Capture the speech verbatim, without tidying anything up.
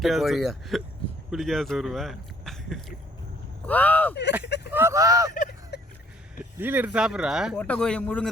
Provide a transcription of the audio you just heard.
கோழியா? குளிக்காத சோறுவா? நீல எடுத்து சாப்பிட்றா. கொட்டை கோழி முழுங்க.